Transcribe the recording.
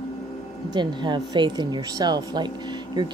Didn't have faith in yourself. Like, you're